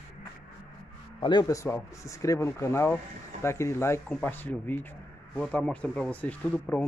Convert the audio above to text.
Valeu, pessoal. Se inscreva no canal, dá aquele like, compartilhe o vídeo. Vou estar mostrando para vocês tudo pronto.